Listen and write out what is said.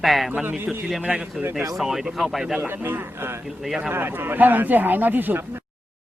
แต่มันมีจุดที่เลี่ยงไม่ได้ก็คือในซอยที่เข้าไปด้านหลังนั้นระยะทางประมาณ600 ให้มันเสียหายน้อยที่สุด